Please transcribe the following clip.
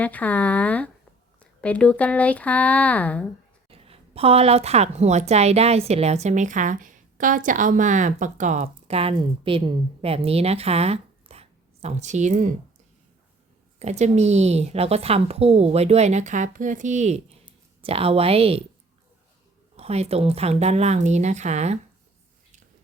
นะคะ ไปดูกันเลยค่ะ พอเราถักหัวใจได้เสร็จแล้วใช่ไหมคะ ก็จะเอามาประกอบกันเป็นแบบนี้นะคะ2ชิ้น ก็จะมีเราก็ทำพู่ไว้ด้วยนะคะ เพื่อที่จะเอาไว้ห้อยตรงทางด้านล่างนี้นะคะ